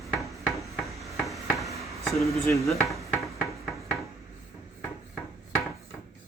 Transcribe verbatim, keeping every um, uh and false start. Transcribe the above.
Seramik yüzeyde de.